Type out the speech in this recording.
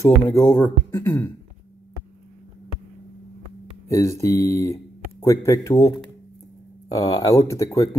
Tool I'm going to go over is the QuickPick tool. I looked at the quick